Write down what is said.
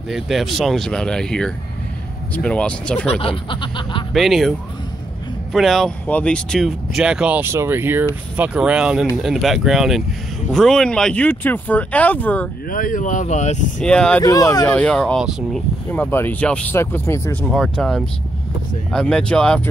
They have songs about it, I hear. It's been a while since I've heard them. But anywho, for now, while these two jackoffs over here fuck around in the background and ruin my YouTube forever. You know you love us. Yeah, I do love y'all. Y'all are awesome. You're my buddies. Y'all stuck with me through some hard times. I've met y'all after.